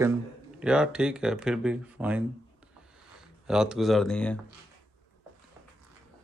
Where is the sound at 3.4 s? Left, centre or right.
Centre.